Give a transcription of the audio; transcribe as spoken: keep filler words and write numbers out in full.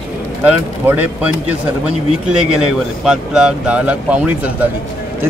कारण थोडे पंच सरपंच विकले गेले, पांच लाख धा लाख पावणी चलताली.